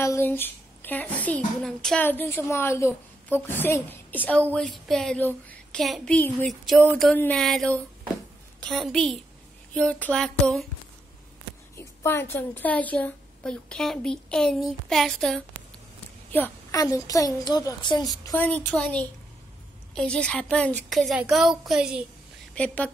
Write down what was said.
Challenge. Can't see when I'm chugging some water. Focusing is always better. Can't be with Joe don't matter. Can't be your tractor. You find some treasure, but you can't be any faster. Yeah, I've been playing Roblox since 2020. It just happens 'cause I go crazy. Peppa.